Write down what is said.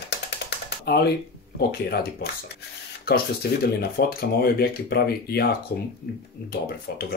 Ali, ok, radi posao. Kao što ste videli na fotkama, ovaj objektiv pravi jako dobre fotografije.